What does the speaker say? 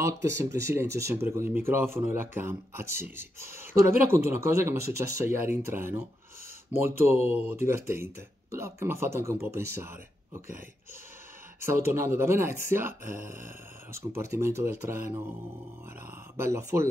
Notte, sempre in silenzio, sempre con il microfono e la cam accesi. Allora, vi racconto una cosa che mi è successa ieri in treno, molto divertente, però che mi ha fatto anche un po' pensare, ok? Stavo tornando da Venezia, lo scompartimento del treno era bello affollato.